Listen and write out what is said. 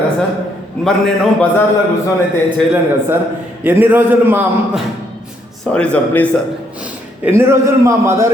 కదా సార్. మరి నేను బజార్లో కూర్చొని అయితే ఏం చేయలేను కదా సార్. ఎన్ని రోజులు మా sorry sir, please sir, ఎన్ని రోజులు మా మదర్.